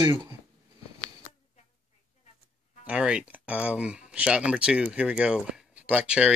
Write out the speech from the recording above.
Two. All right, shot number two. Here we go. Black cherry.